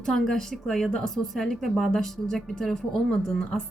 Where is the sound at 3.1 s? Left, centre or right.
Left.